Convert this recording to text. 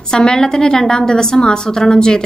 സമ്മേളനത്തിന് രണ്ടാം ദിവസം ആസൂത്രണം ചെയ്ത.